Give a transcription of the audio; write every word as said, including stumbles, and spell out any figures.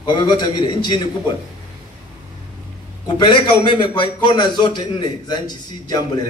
Kwa vyovyote vile, nchi ni kubwa, kupeleka umeme kwa kona zote nne za nchi si jambo.